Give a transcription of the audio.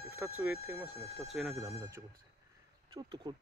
2つ植えてますね。2つ植えなきゃダメだってことで。ちょっとこっ